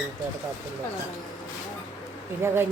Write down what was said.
അവിടെ കാത്തുനിന്നോട്ടാ. പിന്നെ.